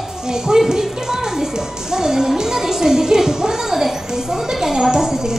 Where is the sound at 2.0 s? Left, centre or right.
Centre.